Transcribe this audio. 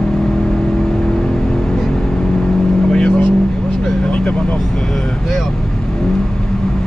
Aber hier war schnell, da liegt aber noch. Ja.